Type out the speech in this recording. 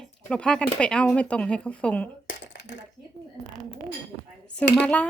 เราพากันไปเอาไม่ต้องให้เขาส่ง ซื้อมาหลา